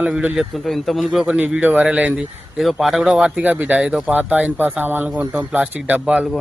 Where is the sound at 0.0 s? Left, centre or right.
Centre.